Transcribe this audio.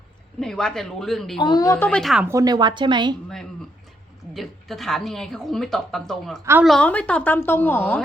ในวัดจะรู้เรื่องดี อ๋อ หมดเลย ต้องไปถามคนในวัดใช่ไหม ไม่จะถามยังไงเขาคงไม่ตอบตามตรงหรอก เอาเหรอไม่ตอบตามตรงเหรอ